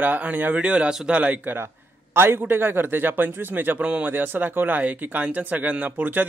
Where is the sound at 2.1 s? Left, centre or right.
Right.